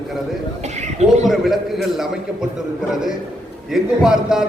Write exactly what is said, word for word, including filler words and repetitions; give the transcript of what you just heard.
இருக்கிறது. கோபுர விளக்குகள் அமைக்கப்பட்டிருக்கிறது. எங்கு பார்த்தாலும்.